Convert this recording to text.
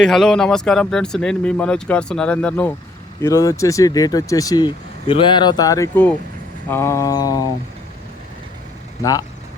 Hello నమస్కారం friends, నేను మీ Manoj cars నరేందర్ను. ఈరోజు వచ్చేసి డేట్ వచ్చేసి 26వ తారీఖు. నా.